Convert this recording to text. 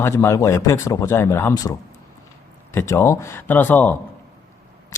하지 말고 fx로 보자 이 말이야, 함수로. 됐죠? 따라서.